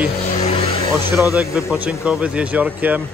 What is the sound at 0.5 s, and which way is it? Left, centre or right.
Vehicle, centre.